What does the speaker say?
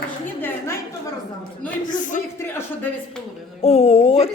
Ніде, навіть товарознавців. Ну і плюс моїх три, а що 9,5. О,